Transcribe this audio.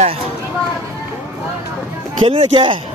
Kelin aka.